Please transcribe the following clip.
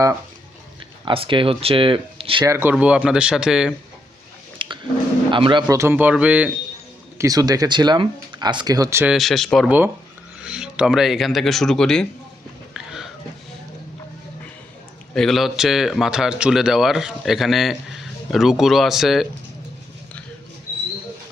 আজকে হচ্ছে শেয়ার করব আপনাদের সাথে। আমরা প্রথম পর্বে কিছু দেখেছিলাম, আজকে হচ্ছে শেষ পর্ব। তো আমরা এখান থেকে শুরু করি। এগুলো হচ্ছে মাথার চুলে দেওয়ার, এখানে রুকুরও আছে।